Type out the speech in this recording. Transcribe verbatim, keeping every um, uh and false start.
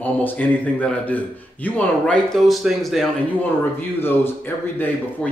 Almost anything that I do. You want to write those things down and you want to review those every day before